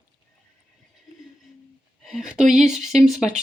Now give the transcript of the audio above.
Хто їсть, всім смачно.